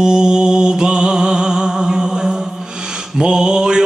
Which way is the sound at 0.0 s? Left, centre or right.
Centre.